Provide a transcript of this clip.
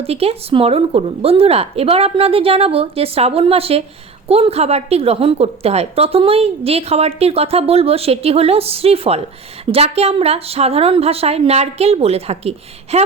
পার্বতীকে স্মরণ করুন। বন্ধুরা, এবার আপনাদের জানাবো যে শ্রাবণ মাসে কোন খাবারটি গ্রহণ করতে হয়। প্রথমেই যে খাবারটির কথা বলবো সেটি হলো শ্রীফল, যাকে আমরা সাধারণ ভাষায় নারকেল বলে থাকি। হ্যাঁ।